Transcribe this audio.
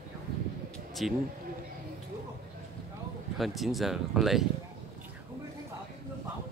Hơn 9 giờ có lễ.